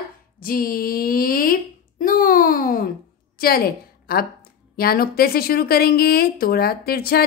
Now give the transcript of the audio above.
Gym, नून। चले अब यहाँ नुक्ते से शुरू करेंगे, थोड़ा तिरछा।